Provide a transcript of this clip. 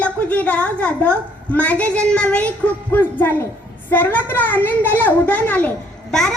लखुजीराव जाधव माझ्या जन्मावेळी खूप खुश झाले. सर्वत्र आनंदाला उधाण आले. दार.